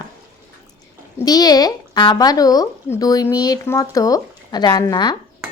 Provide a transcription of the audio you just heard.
দিয়ে আবারও 2 মিনিট মতো রান্না।